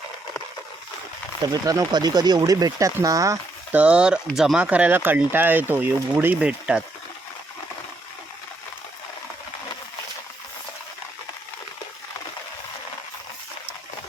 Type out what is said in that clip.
तर मित्रांनो, कधी कधी एवढी भेटतात ना, तर जमा करायला कंटाळा येतो, एवढी भेटतात.